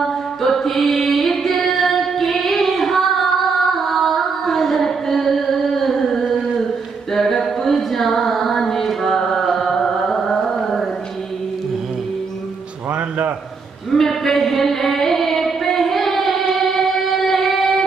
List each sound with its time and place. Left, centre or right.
0.4 s music: centre
7.2 s carnatic music: centre
13.9 s a sound: centre